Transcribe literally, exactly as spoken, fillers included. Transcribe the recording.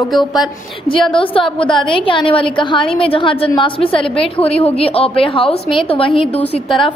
के ऊपर। जी हाँ दोस्तों, आपको बता दें कि आने वाली कहानी में जहां जन्माष्टमी सेलिब्रेट हो रही होगी ओपरे हाउस में, तो वहीं दूसरी तरफ।